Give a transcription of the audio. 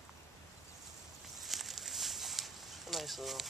A nice little